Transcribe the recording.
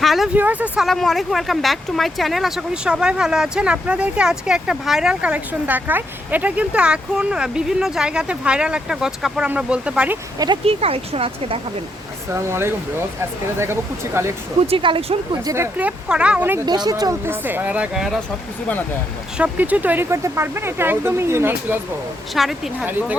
Hello viewers, আসসালামু আলাইকুম, welcome back to my channel. আশা করি সবাই ভালো আছেন। আপনাদেরকে আজকে একটা ভাইরাল কালেকশন দেখায়। এটা কিন্তু এখন বিভিন্ন জায়গাতে ভাইরাল একটা গজ কাপড় আমরা বলতে পারি। এটা কি কালেকশন আজকে দেখাবেন? আসসালামু আলাইকুম ভিউয়ার্স, আজকে দেখাবো কুচি কালেকশন। কুচি কালেকশন, যেটা ক্রেপ করা অনেক বেশি চলতেছে। গায়রা গায়রা সবকিছু বানাতে পারবেন। সবকিছু তৈরি করতে পারবেন। এটা একদমই ইউনিক। প্লাস বড়। 3.5 হাত।